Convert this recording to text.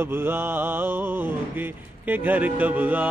कब आओगे, के घर कब।